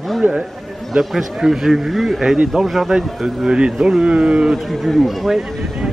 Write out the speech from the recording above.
D'après ce que j'ai vu, elle est dans le jardin, elle est dans le truc du Louvre. Oui.